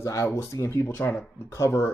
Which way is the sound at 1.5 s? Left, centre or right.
Left.